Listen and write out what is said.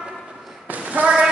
Target.